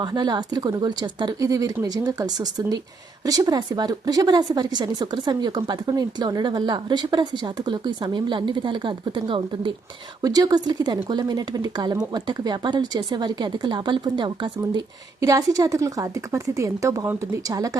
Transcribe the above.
వాహనాలు, ఆస్తులు కొనుగోలు చేస్తారు. ఇది వీరికి నిజంగా కలిసి వస్తుంది. వృషభ రాశి వారు. వృషభ రాశి వారికి శని శుక్ర సంయోగం 11 ఇంట్లో ఉండడం వల్ల వృషభ రాశి జాతకులకు ఈ సమయంలో అన్ని విధాలుగా అద్భుతంగా ఉంటుంది. ఉద్యోగస్తులకి ఇది అనుకూలమైనటువంటి కాలము. వర్తక వ్యాపారాలు చేసేవారికి అధిక లాభాలు పొందే అవకాశం ఉంది. ఈ రాశి జాతకులకు ఆర్థిక పరిస్థితి ఎంతో బాగుంటుంది. చాలా.